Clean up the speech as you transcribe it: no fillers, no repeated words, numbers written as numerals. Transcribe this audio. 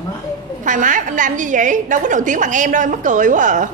Thoải mái, em làm gì vậy? Đâu có nổi tiếng bằng em đâu, em mắc cười quá à.